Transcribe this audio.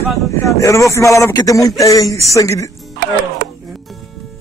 Eu não vou filmar lá não porque tem muito sangue.